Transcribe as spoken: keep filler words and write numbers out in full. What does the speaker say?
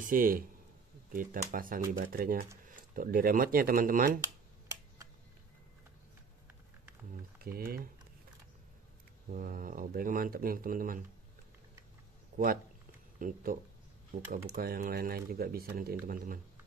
C. Kita pasang di baterainya untuk di remote-nya teman-teman. Oke. Wah, obengnya mantap nih teman-teman. Kuat untuk buka-buka yang lain-lain juga bisa nanti teman-teman.